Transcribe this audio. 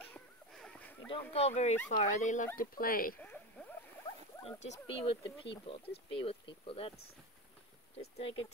They don't go very far. They love to play. And just be with the people. Just be with people. That's just like a